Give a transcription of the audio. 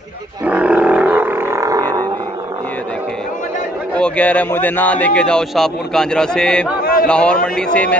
ये देखें, वो कह रहे हैं मुझे ना लेके जाओ शाहपुर कांजरा से, लाहौर मंडी से। मैं।